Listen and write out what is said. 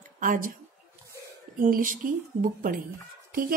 आज हम इंग्लिश की बुक पढ़ेंगे, ठीक है।